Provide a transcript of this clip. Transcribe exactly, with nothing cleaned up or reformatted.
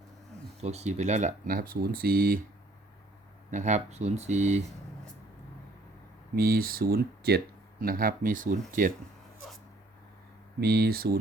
ตัวขีดไปแล้วล่ะนะครับศูนย์ สี่ นะครับศูนย์ สี่ มี ศูนย์ เจ็ด นะครับ มี ศูนย์ เจ็ด มี